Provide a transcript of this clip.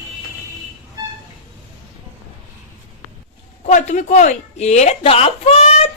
কই তুমি কই? এ দাপাত।